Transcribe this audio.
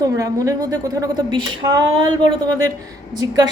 তোমরা মনের মধ্যে কোথাও না কোথাও বিশাল বড় তোমাদের জিজ্ঞাসা।